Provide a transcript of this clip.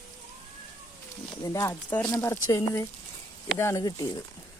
ഇതിന്റെ ആദ്യത്തെ ഒരെണ്ണം പറിച്ചു കഴിഞ്ഞത് ഇതാണ് കിട്ടിയത്.